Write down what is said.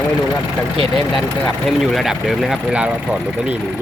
ไม่ลงครับสังเกตได้ดันกลับให้มันอยู่ระดับเดิมนะครับ เวลาเราถอดโรตารี่หรือ